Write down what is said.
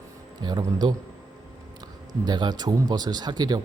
여러분도 내가 좋은 벗을 사귀려고.